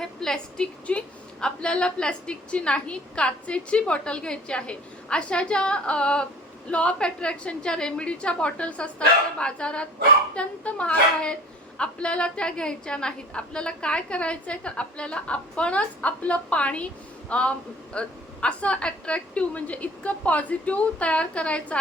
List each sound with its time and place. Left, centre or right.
0.0 s a woman's voice: centre